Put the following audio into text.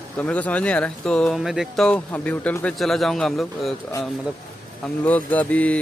तो मेरे को समझ नहीं आ रहा है। तो मैं देखता हूँ अभी होटल पे चला जाऊँगा हम लोग, मतलब हम लोग अभी।